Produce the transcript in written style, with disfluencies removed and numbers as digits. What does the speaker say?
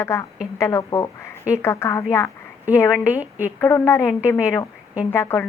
ఇంతలోపు ఇక కావ్య, ఏవండి ఎక్కడున్నారేంటి మీరు? ఇందాక.